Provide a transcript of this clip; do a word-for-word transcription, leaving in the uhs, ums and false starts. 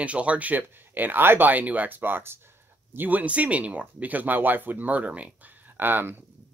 Hardship and I buy a new Xbox, you wouldn't see me anymore because my wife would murder me. Um,